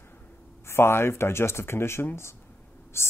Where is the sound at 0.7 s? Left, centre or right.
Left.